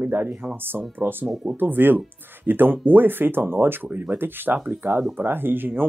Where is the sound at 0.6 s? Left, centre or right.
Right.